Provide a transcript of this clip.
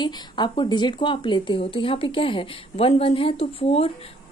आपको डिजिट को आप लेते हो। तो यहाँ पे क्या है, 1 1 है तो 4।